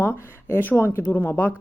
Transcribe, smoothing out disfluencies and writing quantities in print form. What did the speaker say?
Şu anki duruma bak.